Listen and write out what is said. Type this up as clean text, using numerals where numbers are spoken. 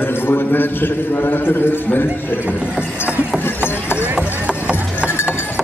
Men's circuit right after this men's circuit.